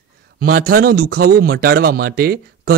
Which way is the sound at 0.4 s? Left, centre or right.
Right.